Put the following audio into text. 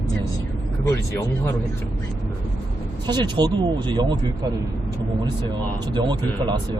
네. 그걸 이제 영화로 했죠. 사실 저도 이제 영어 교육과를 전공을 했어요. 저도 영어 교육과를 나왔어요.